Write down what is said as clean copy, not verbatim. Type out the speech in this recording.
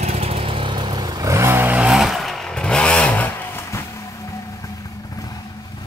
(no speech)